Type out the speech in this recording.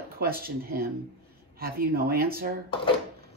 Questioned him, "Have you no answer?"